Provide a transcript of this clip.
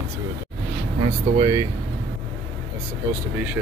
That's the way it's supposed to be.